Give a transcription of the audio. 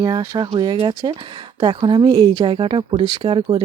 আসা হয়ে গেছে। তো এখন আমি এই জায়গাটা পরিষ্কার করে।